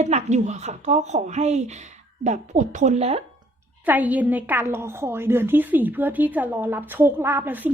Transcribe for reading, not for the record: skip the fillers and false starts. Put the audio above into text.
หนักอยู่อะค่ะ ก็ขอให้ แบบอดทนและ ใจเย็นในการรอคอยเดือนที่ 4เพื่อที่จะรอรับโชคลาภและสิ่ง